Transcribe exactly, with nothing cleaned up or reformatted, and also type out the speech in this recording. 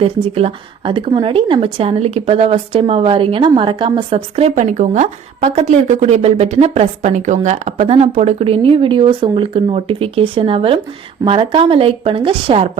தெரிஞ்சுக்கலாம். அதுக்கு முன்னாடி நம்ம சேனலுக்கு இப்போ தான் ஃபஸ்ட் டைமாக வாரீங்கன்னா மறக்காமல் சப்ஸ்கிரைப் பண்ணிக்கோங்க. பக்கத்தில் இருக்கக்கூடிய பெல் பட்டனை ப்ரெஸ் பண்ணிக்கோங்க. அப்போ தான் நான் போடக்கூடிய நியூ வீடியோஸ் உங்களுக்கு நோட்டிஃபிகேஷனாக வரும். மறக்காமல் லைக் பண்ணுங்கள், ஷேர்.